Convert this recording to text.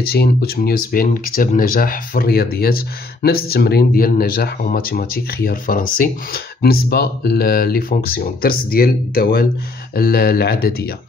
278 من كتاب نجاح في الرياضيات، نفس التمرين ديال النجاح en mathématiques خيار فرنسي. بالنسبة les fonctions، الدرس ديال الدوال العدديه.